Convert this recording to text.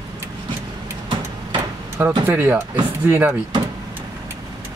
カロッツェリア SD ナビ。